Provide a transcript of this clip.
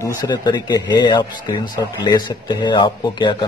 दूसरे तरीके है, आप स्क्रीनशॉट ले सकते हैं। आपको क्या करना।